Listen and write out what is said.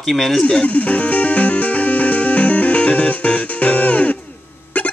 Man is dead.